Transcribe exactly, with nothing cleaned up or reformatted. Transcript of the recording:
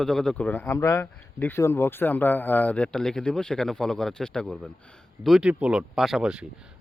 যোগাযোগ করবেন। আমরা ডিসক্রিপশন বক্সে আমরা রেটটা লিখে দিব, সেখানে ফলো করার চেষ্টা করবেন। দুইটি প্লট পাশাপাশি।